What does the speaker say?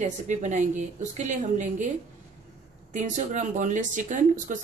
Recipe बनाएंगे। उसके लिए हम लेंगे 300 ग्राम बोनलेस चिकन, उसको।